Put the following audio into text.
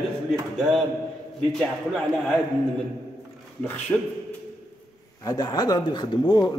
اللي قدام اللي تعقلوا على هاد الخشب هذا عاد غادي نخدموه.